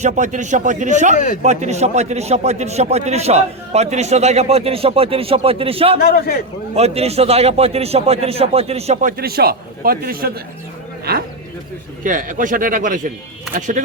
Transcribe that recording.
3500 3500 3500 3500 3500 3500 3500 জায়গা 3500 3500 3500 3500 জায়গা 3500 3500 3500 3500 3500। হ্যাঁ, কে 2100 টাকা করেছেন? 100 টাকা।